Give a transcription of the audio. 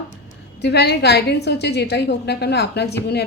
ডিভাইনের guidance হচ্ছে যেটাই হোক না কেন আপনার জীবনে।